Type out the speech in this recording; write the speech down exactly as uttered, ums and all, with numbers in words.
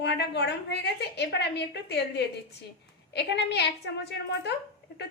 কড়াটা গরম হয়ে গেছে, এবার আমি একটু তেল দিয়ে দিচ্ছি। এখানে আমি এক চামচের মতো একটু।